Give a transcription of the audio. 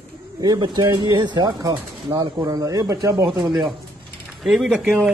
ایہہ بچہ ہے جی، ایہہ سیاہ اکھا لال کوراں دا۔ ایہہ بچہ بہت ولیا، ایہہ وی ڈکیاں والا۔